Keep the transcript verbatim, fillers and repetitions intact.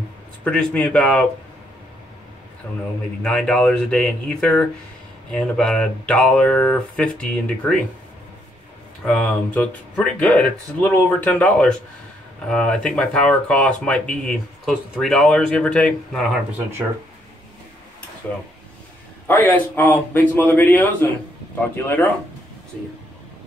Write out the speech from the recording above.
It's produced me about, I don't know, maybe nine dollars a day in Ether and about a dollar fifty in Decree. Um, so it's pretty good. It's a little over ten dollars. Uh, I think my power cost might be close to three dollars, give or take. Not a hundred percent sure. So, all right, guys, I'll make some other videos and talk to you later on. See you.